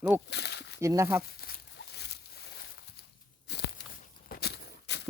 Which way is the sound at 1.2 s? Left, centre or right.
Left.